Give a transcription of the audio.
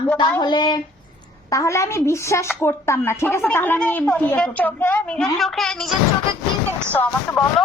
তাহলে তাহলে আমি বিশ্বাস করতাম না, ঠিক আছে? তাহলে আমি নিজের চোখে কি দেখছো আমাকে বলো।